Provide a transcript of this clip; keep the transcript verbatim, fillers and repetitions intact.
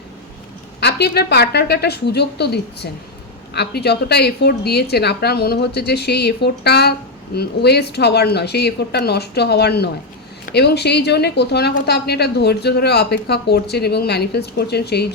আপনি আপনার পার্টনারকে একটা সুযোগ তো দিচ্ছেন। আপনি যতটা এফোর্ট দিয়েছেন, আপনার মনে হচ্ছে যে সেই এফোর্টটা ওয়েস্ট হওয়ার নয়, সেই এফোর্টটা নষ্ট হওয়ার নয়, এবং সেই জন্যে কোথাও না কোথাও আপনি একটা ধৈর্য ধরে অপেক্ষা করছেন এবং ম্যানিফেস্ট করছেন সেই।